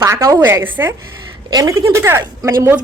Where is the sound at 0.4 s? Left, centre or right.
Right.